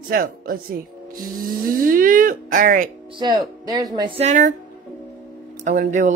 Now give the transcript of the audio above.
So, let's see. All right, so there's my center. I'm going to do a